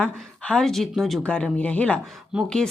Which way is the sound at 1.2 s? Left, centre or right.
Left.